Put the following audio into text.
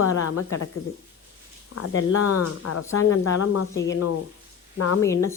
வாராமல் கிடக்குது. அதெல்லாம் அரசாங்கம் தானம்மா செய்யணும். நாம் என்ன?